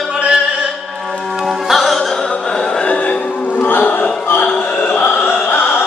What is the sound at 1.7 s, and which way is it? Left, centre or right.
Music, centre.